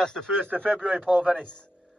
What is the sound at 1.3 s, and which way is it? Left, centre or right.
Speech, left.